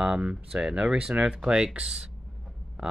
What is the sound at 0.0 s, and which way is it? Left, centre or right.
Speech, centre.